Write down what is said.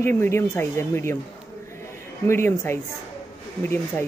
ये medium size है, medium size.